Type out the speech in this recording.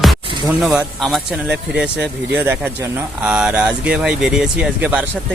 ধন্যবাদ আমার চ্যানেলে ফিরে এসে ভিডিও দেখার জন্য। আর আজকে ভাই বেরিয়েছি, আজকে বারাসাত।